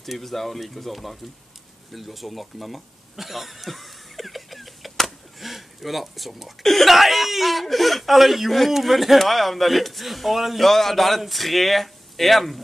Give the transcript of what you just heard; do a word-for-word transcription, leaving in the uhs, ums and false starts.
Typisk deg å like å sove naken. Vil du ha sovet naken med meg? Ja. Jo da, sov naken. Nei! Eller jo, men Ja, ja, men det er likt. Å, det er litt Ja, da er det tre en.